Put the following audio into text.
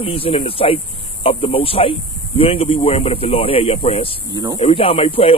Pleasing in the sight of the Most High, you ain't gonna be worrying about if the Lord hear your prayers. You know? Every time I pray,